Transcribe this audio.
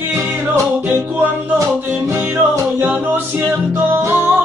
Que cuando te miro ya no siento.